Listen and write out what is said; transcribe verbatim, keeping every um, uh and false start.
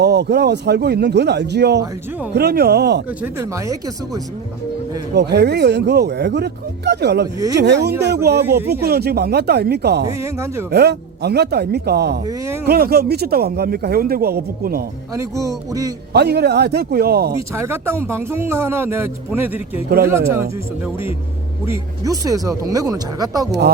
그러고 살고 있는 그건 알지요? 알죠. 그러면 그 저희들 많이 아껴 쓰고 있습니다. 예. 그 해외여행 그거 왜 그래 끝까지 가려면 지금 여행이 아니라 해운대구하고 북구는 지금 안 갔다 아닙니까? 해외여행 간 적 없어요. 예? 안 갔다 아닙니까? 해외여행은 그러면 그거 미쳤다고 안 갑니까? 해운대구하고 북구는? 아니 그 우리 아니 그래, 아 됐고요. 우리 잘 갔다 온 방송 하나 내가 보내드릴게요. 그 그럴래요. 연락처 하나 주이소. 내가 우리 우리 뉴스에서 동래구는 잘 갔다고. 아.